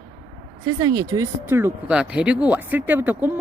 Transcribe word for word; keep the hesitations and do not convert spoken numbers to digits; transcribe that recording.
세상에 조이스툴루크가 데리고 왔을 때부터 꽃.